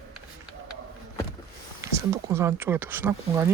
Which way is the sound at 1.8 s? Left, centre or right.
Centre.